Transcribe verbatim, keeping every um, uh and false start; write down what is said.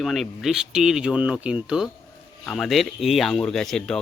মানে বৃষ্টির জন্য কিন্তু আমাদের এই আঙুর গাছের ডগা।